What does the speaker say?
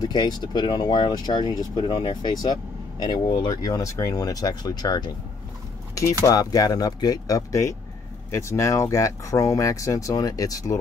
The case to put it on the wireless charging, you just put it on there face up, and it will alert you on the screen when it's actually charging. Keyfob got an update. It's now got chrome accents on it. It's a little